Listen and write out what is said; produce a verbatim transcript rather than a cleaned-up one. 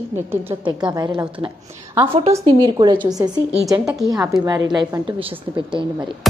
నెట్టింట్లో తెగ వైరల్ అవుతున్నాయి. ఆ ఫొటోస్ని మీరు కూడా చూసేసి ఈ జంటకి happy married life అంటూ విషెస్ని పెట్టేయండి మరి.